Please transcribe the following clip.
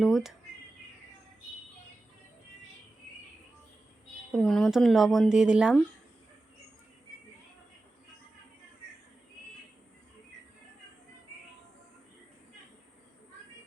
হলুদ, পরিমাণ মতন লবণ দিয়ে দিলাম।